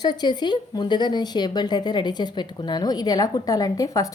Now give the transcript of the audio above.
వచ్చేసి ముందుగా నేను షేప్ బెల్ట్ అయితే రెడీ చేసి పెట్టుకున్నాను. ఇది ఎలా కుట్టాలంటే ఫస్ట్